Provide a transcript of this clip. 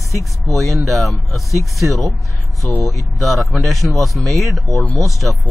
6.60. So the recommendation was made almost.